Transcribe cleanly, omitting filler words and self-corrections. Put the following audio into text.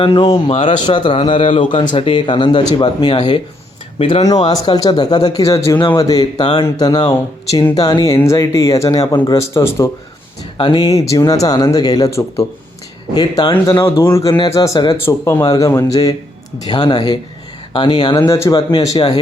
मित्रांनो, महाराष्ट्रात राहणाऱ्या लोकांसाठी एक आनंदाची बातमी आहे. मित्रांनो, आजकालच्या धकाधकीच्या जीवनामध्ये ताण, तणाव, चिंता आणि एन्झायटी याच्याने आपण ग्रस्त असतो आणि जीवनाचा आनंद घ्यायला चुकतो. हे ताणतणाव दूर करण्याचा सगळ्यात सोपा मार्ग म्हणजे ध्यान आहे. आणि आनंदाची बातमी अशी आहे.